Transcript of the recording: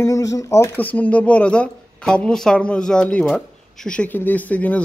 Ürünümüzün alt kısmında bu arada kablo sarma özelliği var. Şu şekilde istediğiniz